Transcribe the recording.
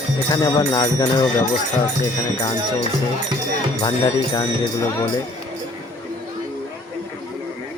এখানে আবার নাচ গানেরও ব্যবস্থা আছে, এখানে গান চলছে, ভান্ডারি গান যেগুলো বলে।